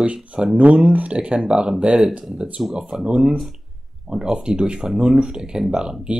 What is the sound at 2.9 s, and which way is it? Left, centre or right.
Speech, centre.